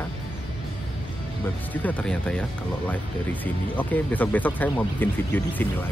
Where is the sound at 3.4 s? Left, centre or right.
Centre.